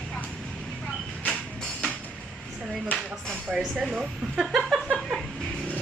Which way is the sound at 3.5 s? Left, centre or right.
Centre.